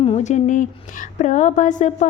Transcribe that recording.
મુજને. Prabhas.